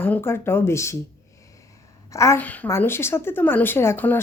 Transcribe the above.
অহংকারটাও বেশি। আর মানুষের সাথে তো মানুষের এখন আর।